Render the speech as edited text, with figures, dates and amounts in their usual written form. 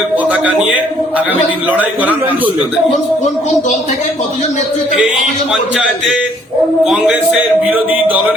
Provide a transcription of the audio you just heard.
পতাকা নিয়ে আগামী দিন লড়াই করার মানসিকতা। কোন কোন দল থেকে কতজন নেতৃত্ব? এই পঞ্চায়েতে কংগ্রেসের বিরোধী দল।